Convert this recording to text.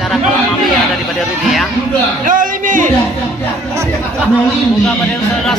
Acara Kolak Mami yang ada di Baderu ini ya. No limit. Semoga Baderu selalu.